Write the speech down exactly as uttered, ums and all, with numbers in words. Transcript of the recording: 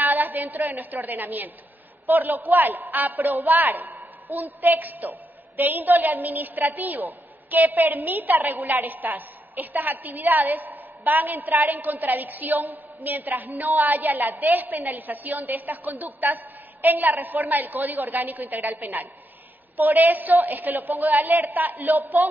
Dentro de nuestro ordenamiento. Por lo cual, aprobar un texto de índole administrativo que permita regular estas, estas actividades van a entrar en contradicción mientras no haya la despenalización de estas conductas en la reforma del Código Orgánico Integral Penal. Por eso es que lo pongo de alerta, lo pongo.